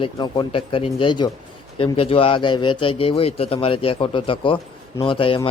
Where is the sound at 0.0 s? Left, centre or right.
Centre.